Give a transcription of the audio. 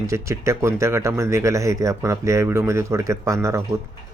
यांच्या चिठ्ठ्या कोणत्या गटामध्ये निघाल्या आहेत ते आपण आपल्या या व्हिडिओमध्ये थोडक्यात पाहणार आहोत.